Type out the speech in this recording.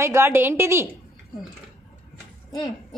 My God, ఏంటిది?